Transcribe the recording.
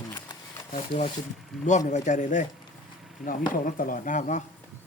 ก็คือว่าชุดร่วมในไว้ใจได้เลย พี่น้องมีโชคน้ำตลอดนะครับเนาะ